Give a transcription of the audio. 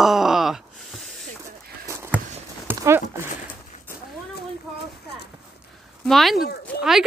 I want to win Carl's pack. Mine, I